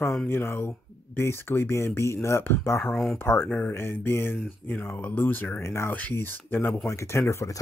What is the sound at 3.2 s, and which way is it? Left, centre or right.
Speech, left.